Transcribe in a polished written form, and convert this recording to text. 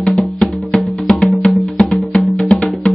(no speech)